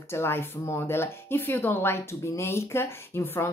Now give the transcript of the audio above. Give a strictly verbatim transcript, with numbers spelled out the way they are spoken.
Life model. If you don't like to be naked in front